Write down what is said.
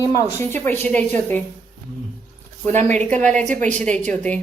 मावशींचे पैसे द्यायचे होते, पुन्हा मेडिकलवाल्याचे पैसे द्यायचे होते.